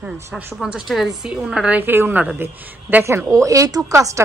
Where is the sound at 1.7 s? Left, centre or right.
Right.